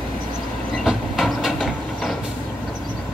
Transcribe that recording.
(no speech)